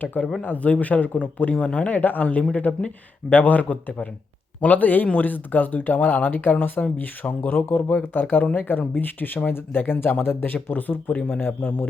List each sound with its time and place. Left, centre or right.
0.0 s a man's voice: left
8.1 s speech: left
9.5 s speech: left
10.2 s speech: left
11.1 s speech: left
11.3 s speech: left